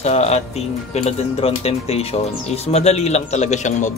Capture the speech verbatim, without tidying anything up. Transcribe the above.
Sa ating Philodendron Temptation is madali lang talaga siyang